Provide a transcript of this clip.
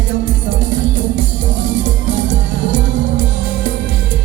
ยมสองทุ่ม